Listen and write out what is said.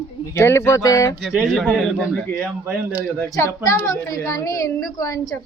వెళ్ళిపోతే? స్టేజ్ మీకు ఏం భయం లేదు కదా? చెప్తాం అంకుల్, కానీ ఎందుకు అని.